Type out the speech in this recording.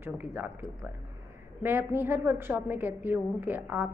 की ज़ात के ऊपर। मैं अपनी हर वर्कशॉप में कहती हूँ कि आप।